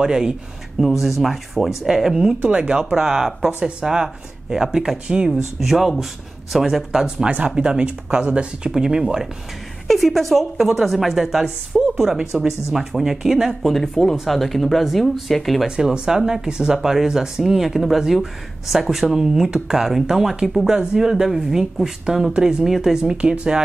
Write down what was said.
Aí nos smartphones. É muito legal para processar aplicativos, jogos são executados mais rapidamente por causa desse tipo de memória. Enfim, pessoal, eu vou trazer mais detalhes futuramente sobre esse smartphone aqui, né? Quando ele for lançado aqui no Brasil, se é que ele vai ser lançado, né? Porque esses aparelhos assim aqui no Brasil sai custando muito caro. Então aqui pro Brasil ele deve vir custando 3.000, R$ 3.500.